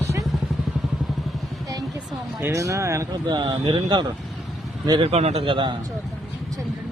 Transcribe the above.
Thank you so much. ఏదైనా వెనక maroon colour నేరేడు పండు ఉంటుంది కదా. చూద్దాం. చంద్రుని.